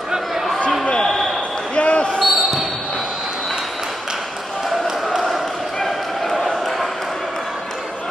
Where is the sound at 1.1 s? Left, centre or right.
Centre.